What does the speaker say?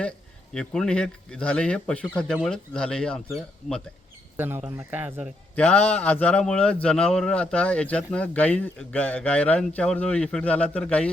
एकूण हे झालं हे पशुखाद्यामुळेच झालं हे आमचं मत आहे. जनावरांना काय आजार आहे? त्या आजारामुळं जनावर आता याच्यातनं गायरांच्यावर जो इफेक्ट झाला तर गाई.